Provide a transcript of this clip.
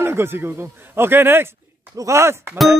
Lagot si Gugong. Okay, next. Lucas. Mali.